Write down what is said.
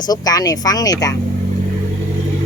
สบการณ์ให้ฟังนี่จ้ะ